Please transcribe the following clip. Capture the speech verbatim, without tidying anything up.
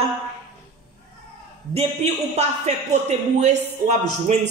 Depi ou pa fè pote boure, w ap jwenn.